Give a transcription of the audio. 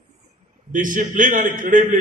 Discipline आणि credibility.